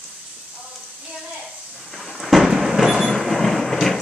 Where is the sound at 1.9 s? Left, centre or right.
Centre.